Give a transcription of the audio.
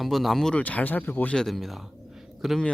한번 나무를 잘 살펴보셔야 됩니다. 그러면.